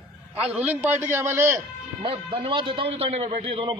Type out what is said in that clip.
आज ruling party के MLA, मैं धन्यवाद देता हूँ जो धरने पर बैठी है दोनों।